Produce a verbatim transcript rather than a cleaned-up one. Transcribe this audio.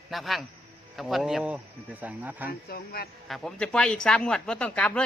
หน้าพังกับคอนเดียบ โอ้ไปสั่งนาพัง สองวัด ครับผมจะปล่อยอีกสามงวดว่าต้องกลับเลย.